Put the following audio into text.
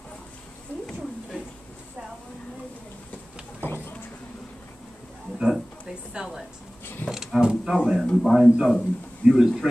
What's that? They sell it. We sell land, we buy and sell it. We view it as trade.